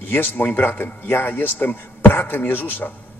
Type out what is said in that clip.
Jest moim bratem. Ja jestem bratem Jezusa.